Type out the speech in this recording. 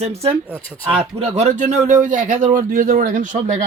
Same same. আচ্ছা আচ্ছা। আর পুরো ঘরের জন্য হলে ওই যে 1000 ওয়াট, 2000 ওয়াট, এখানে সব লেখা।